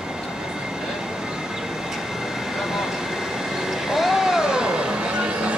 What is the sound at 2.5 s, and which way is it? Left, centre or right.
Vehicle, centre.